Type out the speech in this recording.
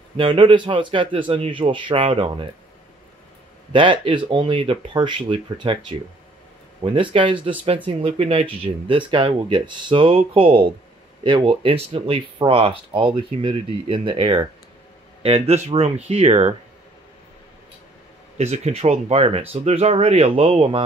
Now notice how it's got this unusual shroud on it. That is only to partially protect you. When this guy is dispensing liquid nitrogen, this guy will get so cold, it will instantly frost all the humidity in the air. And this room here is a controlled environment. So there's already a low amount